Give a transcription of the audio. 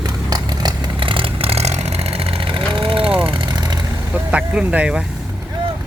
โอ้ รถตักรุ่นใดวะ